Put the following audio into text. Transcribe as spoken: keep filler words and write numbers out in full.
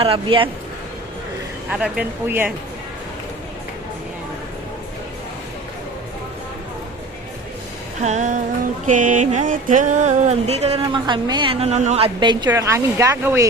Arabian. Arabian po yan. Ayan. How can I tell? Andito na naman kami. Ano no, no adventure ang aming gagawin.